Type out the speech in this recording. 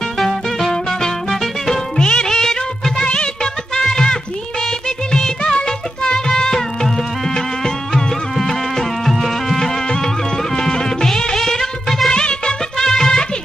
मेरे रूप दा ए चमकारा, जिवें बिजली दा लश्कारा। मेरे रूप दा ए चमकारा।